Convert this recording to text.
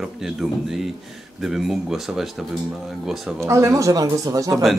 Okropnie dumny i gdybym mógł głosować, to bym głosował. Ale może pan głosować, to naprawdę.